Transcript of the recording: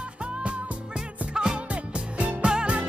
Friends call me, but I